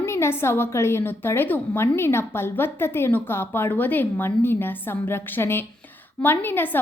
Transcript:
ಮಣ್ಣಿನ ಸವಕಳಿಯನ್ನು ತಡೆದು ಮಣ್ಣಿನ ಫಲವತ್ತತೆಯನ್ನು ಕಾಪಾಡುವುದೇ ಮಣ್ಣಿನ ಸಂರಕ್ಷಣೆ. ಮಣ್ಣಿನ.